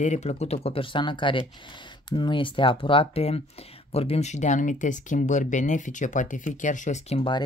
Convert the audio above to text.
Plăcută cu o persoană care nu este aproape. Vorbim și de anumite schimbări benefice, poate fi chiar și o schimbare.